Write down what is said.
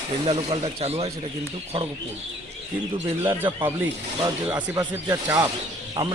বেলদা লোকালটা চালু হয় সেটা কিন্তু খড়গপুর। কিন্তু বেলদার যা পাবলিক বা যে আশেপাশের যা চাপ, আমরা।